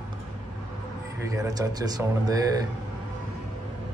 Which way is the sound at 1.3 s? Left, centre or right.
Centre.